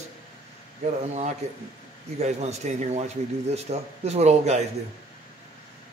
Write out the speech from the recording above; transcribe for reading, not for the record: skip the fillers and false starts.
Got to unlock it. You guys want to stand here and watch me do this stuff? This is what old guys do.